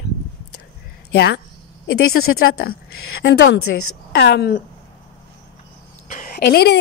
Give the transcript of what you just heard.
¿Ya? De eso se trata. Entonces, el